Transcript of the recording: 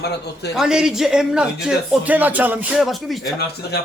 Otel. Galerici, emlakçı, otel açalım. Şöyle başka bir Emlakçılık.